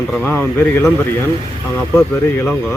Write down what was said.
அவன் பேர் இளம்பரியன், அவங்க அப்பா பேர் இளங்கோ.